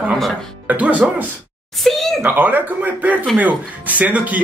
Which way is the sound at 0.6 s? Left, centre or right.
Right.